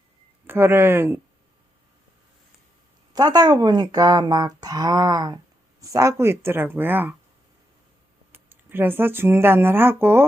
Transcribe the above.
그거를 짜다가 보니까 막 다 싸고 있더라고요. 그래서 중단을 하고.